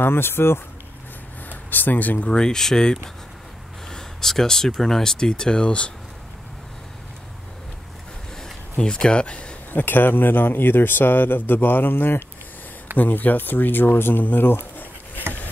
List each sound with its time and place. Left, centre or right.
0.0 s speech: left
1.5 s speech: left
2.2 s speech: centre
8.7 s speech: centre
9.7 s speech: left
12.9 s speech: left
14.2 s a sound: left